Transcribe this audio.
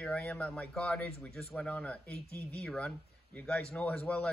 Here I am at my cottage. We just went on an ATV run. You guys know as well as